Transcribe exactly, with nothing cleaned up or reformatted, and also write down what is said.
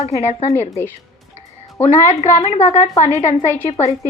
घेण्याचा निर्देश. उन्हाळ्यात ग्रामीण भागात पाणी टंचाईची परिस्थिती.